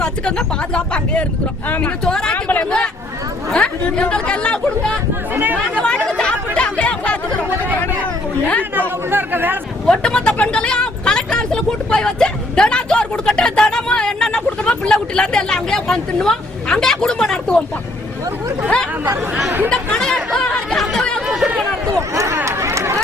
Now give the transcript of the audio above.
வச்சுக்கோங்க, பாதுகாப்பா அங்கேயே இருந்துக்கிறோம். நீங்க சோறாக்கி கொடுங்க, எங்களுக்கு எல்லாம் கொடுங்க. நாங்க வாட்டுக்கு சாப்பிட்டு அங்கேயே உட்காந்துக்கிறோம். ஒட்டுமொத்த பெண்களையும் கலெக்டர் ஆபீஸ்ல கூட்டு போய் வச்சு தினம் சோறு கொடுக்கட்டும், தினமும் என்னென்ன கொடுக்கணுமோ பிள்ளை குட்டில இருந்து எல்லாம் அங்கேயே உட்காந்து தின்னுவோம், அங்கேயே குடும்பம் நடத்துவோம்ப்பா. இந்த கடை எடுக்கிற வரைக்கும் அங்கேயே குடும்பம் நடத்துவோம்.